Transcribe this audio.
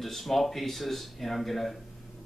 Into small pieces, and I'm going to